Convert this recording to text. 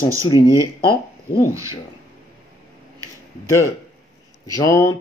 Sont soulignés en rouge. 2. Jean.